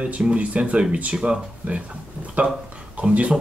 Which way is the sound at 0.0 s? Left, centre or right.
Right.